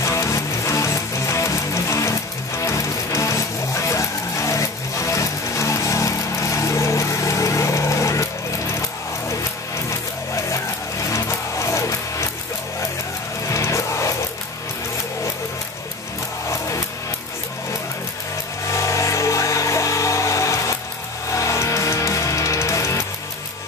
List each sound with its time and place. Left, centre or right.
0.0 s music: left
9.8 s vehicle: left
13.5 s music: left
18.7 s a sound: left
21.3 s music: left